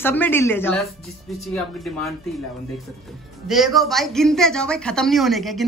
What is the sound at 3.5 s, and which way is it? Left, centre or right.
Speech, centre.